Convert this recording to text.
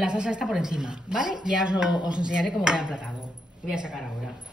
La salsa está por encima, ¿vale? Ya os enseñaré cómo queda emplatado. Voy a sacar ahora.